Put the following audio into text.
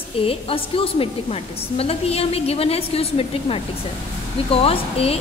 A a skew symmetric matrix, मतलब कि ये हमें गिवन है skew symmetric matrix है, because A.